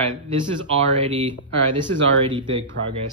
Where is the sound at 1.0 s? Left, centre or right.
Centre.